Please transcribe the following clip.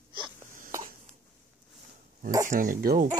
We're trying to go,